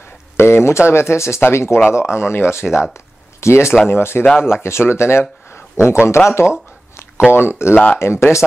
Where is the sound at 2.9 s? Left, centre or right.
Left.